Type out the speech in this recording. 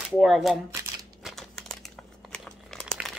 Four of them.